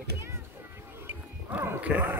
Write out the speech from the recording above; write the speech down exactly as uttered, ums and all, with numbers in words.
Okay.